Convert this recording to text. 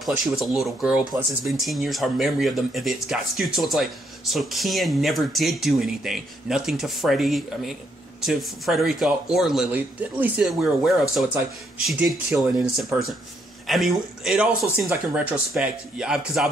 Plus, she was a little girl. Plus, it's been 10 years. Her memory of the events got skewed. So it's like, so Ken never did do anything. Nothing to Freddie, I mean, to Frederica or Lily, at least that we're aware of. So it's like, she did kill an innocent person. I mean, it also seems like in retrospect, because